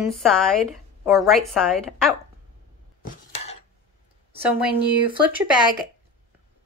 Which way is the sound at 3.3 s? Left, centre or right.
Centre.